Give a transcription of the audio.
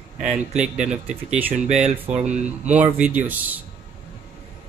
And click the notification bell for more videos.